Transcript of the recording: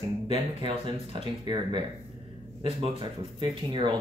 Ben Mikaelson's Touching Spirit Bear. This book starts with 15-year-old